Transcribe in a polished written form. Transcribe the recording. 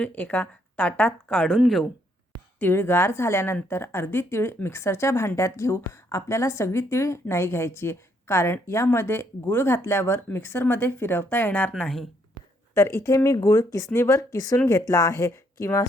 एका ताटात काढून घेऊ. तीळ गार झाल्यानंतर अर्धी तीळ मिक्सरच्या भांड्यात घेऊ. आपल्याला सगळी तीळ नाही घ्यायची, कारण यामध्ये गूळ घातल्यावर मिक्सरमध्ये फिरवता येणार नाही. तर इथे मी गूळ किसणीवर किसून घेतला आहे किंवा.